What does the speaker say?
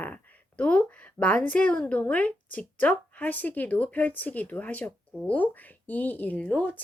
또 만세운동을 직접 하시기도 펼치기도 하셨고 이 일로